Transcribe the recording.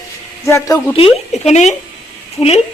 যে একটা গুটি এখানে ফুলের।